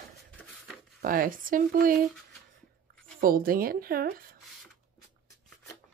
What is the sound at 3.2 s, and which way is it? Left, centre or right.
A woman's voice, right.